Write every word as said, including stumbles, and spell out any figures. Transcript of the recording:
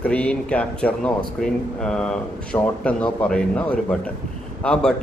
Screen ക്യാപ്ചർന്നോ screen ഷോട്ടെന്നോ പറയുന്ന ഒരു button. ആ ബട്ടൺ.